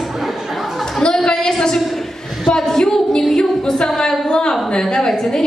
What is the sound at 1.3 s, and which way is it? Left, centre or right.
A woman's voice, left.